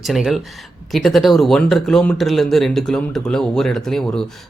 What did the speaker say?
பிரச்சனைகள். கிட்டத்தட்ட ஒரு 1.5 கிலோமீட்டர்லேருந்து 2 கிலோமீட்டருக்குள்ளே ஒவ்வொரு இடத்துலையும் ஒரு